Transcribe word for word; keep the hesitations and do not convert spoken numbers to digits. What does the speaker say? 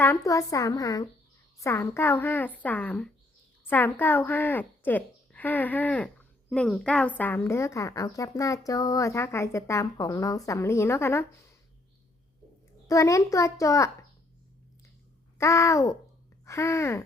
สามตัวสามหาง สามเก้าห้าสาม สามเก้าห้าเจ็ดห้าห้าหนึ่งเก้าสามเด้อค่ะ เอาแคปหน้าจอถ้าใครจะตามของน้องสำลีเนาะค่ะเนาะ ตัวเน้นตัวเจาะ เก้า ห้า